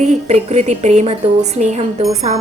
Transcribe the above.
ప్రకృతి ప్రేమతో, స్నేహంతో.